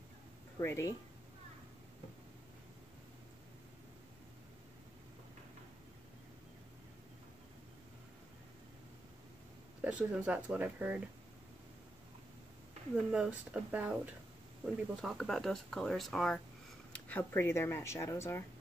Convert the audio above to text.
Pretty. Especially since that's what I've heard the most about when people talk about Dose of Colors are how pretty their matte shadows are.